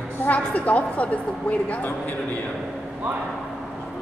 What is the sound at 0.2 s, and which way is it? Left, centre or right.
A woman's voice, left.